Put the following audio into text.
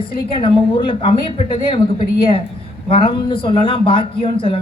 Basilica நம்ம ஊரில் அமையப்பட்டதே நமக்கு பெரிய வரம்னு சொல்லலாம், பாக்கியம்னு சொல்லலாம்.